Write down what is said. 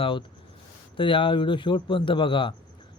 आहोत. तर या व्हिडिओ शेवटपर्यंत बघा.